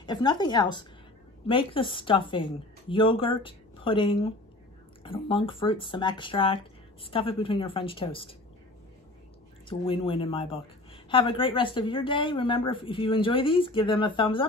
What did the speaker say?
If nothing else, make the stuffing, yogurt, pudding, little monkfruit, some extract, stuff it between your French toast. It's a win-win in my book. Have a great rest of your day. Remember, if you enjoy these, give them a thumbs up.